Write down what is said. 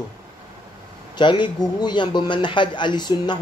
Cari guru yang bermanhaj ahli sunnah.